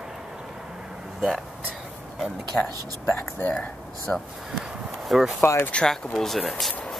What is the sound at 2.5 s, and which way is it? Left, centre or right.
Speech, centre.